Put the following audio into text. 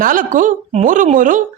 433.